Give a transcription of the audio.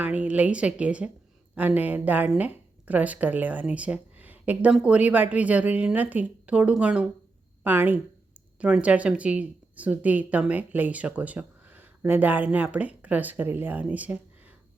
પાણી લઈ શકીએ છીએ અને દાળને ક્રશ કરી લેવાની છે. એકદમ કોરી વાટવી જરૂરી નથી, થોડું ઘણું પાણી 3-4 ચમચી સુધી તમે લઈ શકો છો અને દાળને આપણે ક્રશ કરી લેવાની છે.